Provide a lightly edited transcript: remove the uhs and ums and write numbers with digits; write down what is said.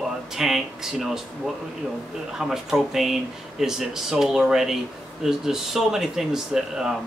Tanks, you know, how much propane, is it solar ready? There's so many things that